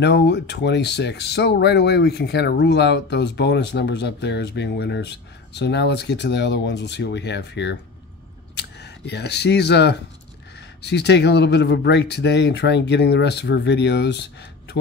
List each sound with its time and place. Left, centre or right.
0.0 s speech: left